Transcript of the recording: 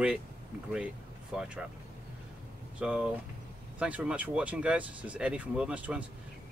Great, great fly trap. So thanks very much for watching, guys. This is Eddie from Wilderness Twins.